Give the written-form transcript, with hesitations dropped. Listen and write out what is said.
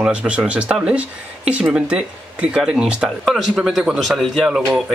Las versiones estables y simplemente clicar en install. Ahora simplemente cuando sale el diálogo